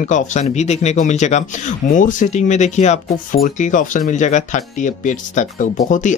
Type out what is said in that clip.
का ऑप्शन भी देखने को मिल जाएगा। मोर सेटिंग में देखिए आपको 4K का ऑप्शन मिल जाएगा 30 FPS तक, तो बहुत ही।